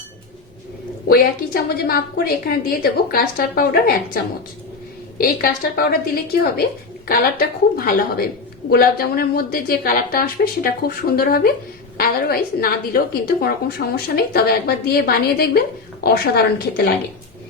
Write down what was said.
ওই একই চামচে মাপ করে এখানে দিয়ে দেবো কাস্টার্ড পাউডার 1 চামচ। এই কাস্টার্ড পাউডার দিলে কি হবে, কালারটা খুব ভালো হবে। গোলাপ জামুনের মধ্যে যে কালারটা আসবে সেটা খুব সুন্দর হবে। আদারওয়াইজ না দিলেও কিন্তু কোনোরকম সমস্যা নেই, তবে একবার দিয়ে বানিয়ে দেখবেন অসাধারণ খেতে লাগে।